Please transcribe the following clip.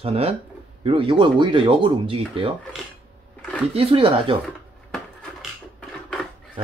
저는 이걸 오히려 역으로 움직일게요. 이 띠 소리가 나죠? 자,